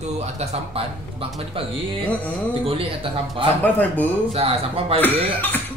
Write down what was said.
Tu atas sampan sebab mandi pagi. Tergolek atas sampan. Sampan fiber. Sampan fiber.